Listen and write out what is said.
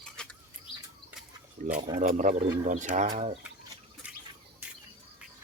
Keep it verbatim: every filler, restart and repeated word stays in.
สุดหล่อของเรามารับอรุณตอนเช้า